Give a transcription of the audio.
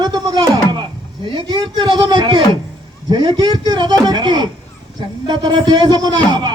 జయకీర్తి రథమెక్కి, జయకీర్తి రథమెక్కి చండతర దేశమున.